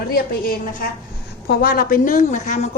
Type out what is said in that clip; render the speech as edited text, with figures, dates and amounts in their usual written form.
เรียบไปเองนะคะ เพราะว่าเราไปนึ่งนะคะมันก็